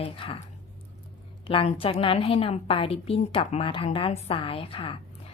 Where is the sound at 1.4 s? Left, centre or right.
Left.